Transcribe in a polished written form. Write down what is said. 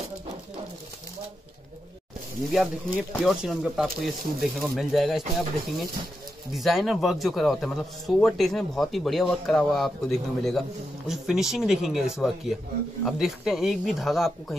ये भी आप देखेंगे प्योर चिनॉन के ऊपर आपको ये सूट देखने को मिल जाएगा। इसमें आप देखेंगे डिजाइनर वर्क जो करा होता है, मतलब सोवर टेस्ट में बहुत ही बढ़िया वर्क करा हुआ आपको देखने को मिलेगा। और जो फिनिशिंग देखेंगे इस वर्क की, आप देखते हैं एक भी धागा आपको कहीं।